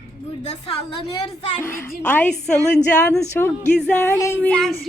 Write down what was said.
Burada sallanıyoruz anneciğim. Ay, salıncağınız çok güzelmiş.